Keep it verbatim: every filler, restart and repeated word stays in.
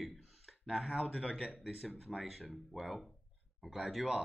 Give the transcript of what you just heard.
Now, how did I get this information? Well, I'm glad you asked.